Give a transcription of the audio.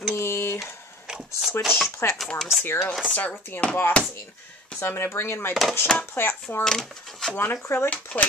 Me switch platforms here. Let's start with the embossing. So I'm going to bring in my Big Shot platform, one acrylic plate.